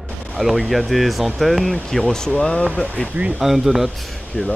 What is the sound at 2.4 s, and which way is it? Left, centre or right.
Speech, left.